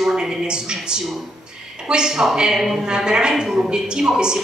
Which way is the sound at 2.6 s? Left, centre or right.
Centre.